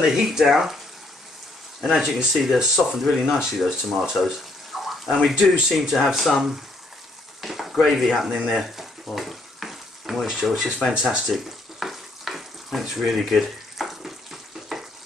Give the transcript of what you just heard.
The heat down, and as you can see, they're softened really nicely, those tomatoes. And we do seem to have some gravy happening there, or moisture, which is fantastic. That's really good.